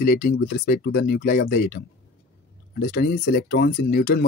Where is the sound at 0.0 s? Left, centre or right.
Left.